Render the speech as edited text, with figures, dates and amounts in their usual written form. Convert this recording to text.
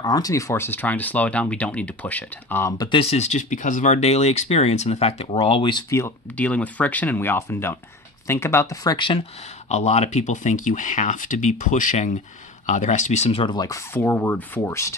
Aren't any forces trying to slow it down, we don't need to push it. But this is just because of our daily experience and the fact that we're always dealing with friction and we often don't think about the friction. A lot of people think you have to be pushing. There has to be some sort of like forward force.